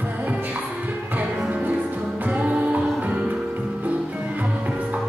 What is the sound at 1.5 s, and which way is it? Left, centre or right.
Music, right.